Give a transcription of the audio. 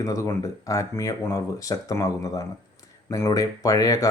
കൊണ്ട് ആത്മീയ ഉണർവ് ശക്തമാകുന്നതാണ്. നിങ്ങളുടെ പഴയ